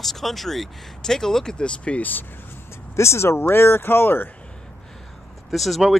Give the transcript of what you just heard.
Country. Take a look at this piece. This is a rare color. This is what we